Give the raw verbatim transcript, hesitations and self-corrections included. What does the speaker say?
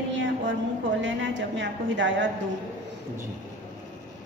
है और मुंह खोल लेना है जब मैं आपको हिदायत दूँ। जी।